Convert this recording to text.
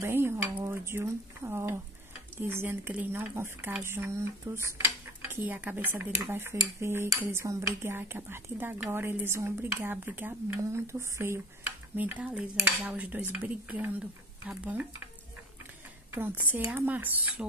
Bem ódio, ó, dizendo que eles não vão ficar juntos, que a cabeça dele vai ferver, que eles vão brigar, que a partir de agora eles vão brigar, brigar muito feio. Mentaliza já os dois brigando, tá bom? Pronto, você amassou.